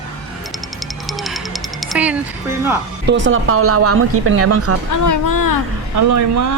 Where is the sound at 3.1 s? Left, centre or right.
Right.